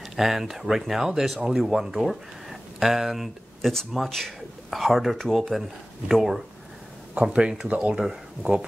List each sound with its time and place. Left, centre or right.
0.1 s speech: centre
7.2 s speech: centre
8.0 s speech: centre